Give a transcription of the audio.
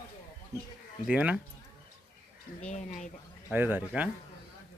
దీవెన? దీవెన 5. 5వ తారీఖా?